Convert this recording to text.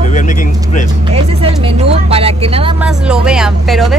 We are making fresh. Ese es el menú para que nada más lo vean, pero de